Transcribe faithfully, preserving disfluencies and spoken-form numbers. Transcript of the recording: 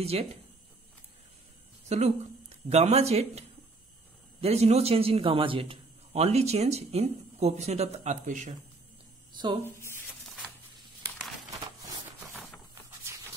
Z. So look, gamma Z, there is no change in gamma Z, only change in coefficient of the earth pressure. So